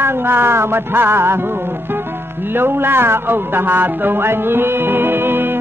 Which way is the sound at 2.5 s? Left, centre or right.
Right.